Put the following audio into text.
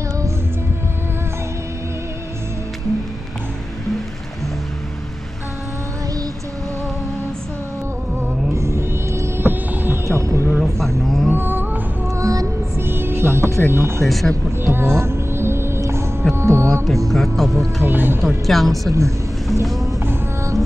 Coj kuv lub lub fam no hla dlej no pem saib puas tuav. Yog tuav tes kawv tau huv thaum tau caab xwb na.